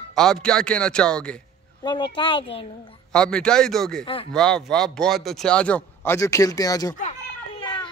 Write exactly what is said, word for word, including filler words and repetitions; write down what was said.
आप क्या कहना चाहोगे? मैं मिठाई दे दूंगा। आप मिठाई दोगे? हाँ। वाह वाह, बहुत अच्छे। आ जाओ आ जाओ, खेलते हैं, आ जाओ।